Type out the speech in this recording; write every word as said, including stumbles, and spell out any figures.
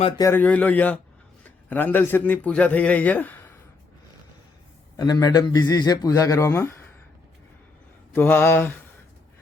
અત્યારે જોઈ લો, અહીંયા રાંદલ શેઠની પૂજા થઈ રહી છે અને મેડમ બિઝી છે પૂજા કરવામાં. તો આ.